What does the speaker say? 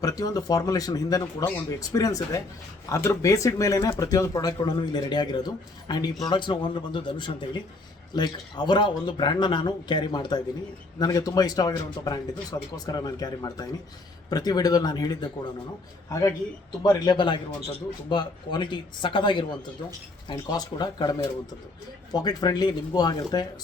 ಪ್ರತಿಯೊಂದು ಫಾರ್ಮುಲೇಷನ್ ಹಿಂದೆನೂ ಕೂಡ ಒಂದು ಎಕ್ಸ್ಪೀರಿಯನ್ಸ್ ಇದೆ. ಅದ್ರ ಬೇಸಿಡ್ ಮೇಲೇ ಪ್ರತಿಯೊಂದು ಪ್ರಾಡಕ್ಟ್ ಕೂಡ ಇಲ್ಲಿ ರೆಡಿ ಆಗಿರೋದು. ಆ್ಯಂಡ್ ಈ ಪ್ರಾಡಕ್ಟ್ಸ್ನ ಓನರ್ ಬಂದು ಧನುಷ್ ಅಂತ ಹೇಳಿ. ಲೈಕ್ ಅವರ ಒಂದು ಬ್ರ್ಯಾಂಡ್ನ ನಾನು ಕ್ಯಾರಿ ಮಾಡ್ತಾ ಇದ್ದೀನಿ. ನನಗೆ ತುಂಬ ಇಷ್ಟವಾಗಿರುವಂಥ ಬ್ರ್ಯಾಂಡ್ ಇದು. ಸೊ ಅದಕ್ಕೋಸ್ಕರ ನಾನು ಕ್ಯಾರಿ ಮಾಡ್ತಾ ಇದ್ದೀನಿ. ಪ್ರತಿ ವಿಡಿಯೋದಲ್ಲಿ ನಾನು ಹೇಳಿದ್ದೆ ಕೂಡ ನಾನು. ಹಾಗಾಗಿ ತುಂಬ ರಿಲೇಬಲ್ ಆಗಿರುವಂಥದ್ದು, ತುಂಬ ಕ್ವಾಲಿಟಿ ಸಖತ್ತಾಗಿರುವಂಥದ್ದು ಆ್ಯಂಡ್ ಕಾಸ್ಟ್ ಕೂಡ ಕಡಿಮೆ ಇರುವಂಥದ್ದು. ಪಾಕೆಟ್ ಫ್ರೆಂಡ್ಲಿ ನಿಮಗೂ ಆಗಿರುತ್ತೆ.